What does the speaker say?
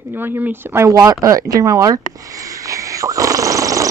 You want to hear me sip my water? Drink my water?